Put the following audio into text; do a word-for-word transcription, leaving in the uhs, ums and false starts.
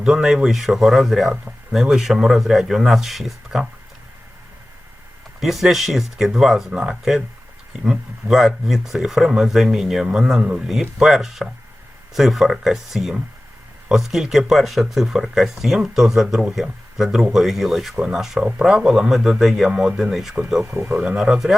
До найвищого розряду. В найвищому розряді у нас шістка. Після шістки два знаки, два, дві цифри ми замінюємо на нулі. Перша циферка сім. Оскільки перша циферка сім, то за другим, за другою гілочкою нашого правила ми додаємо одиничку до округлення розряду.